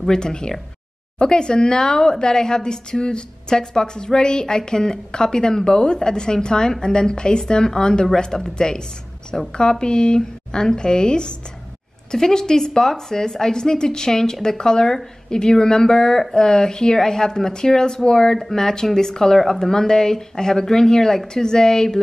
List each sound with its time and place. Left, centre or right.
0.1 s speech: left; by 19.7 s centre
19.7 s speech: left